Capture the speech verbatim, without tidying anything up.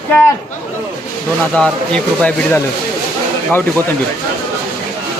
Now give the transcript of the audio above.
दोन हजार एक रुपये बीट झालं गावठी कोथिंबीर.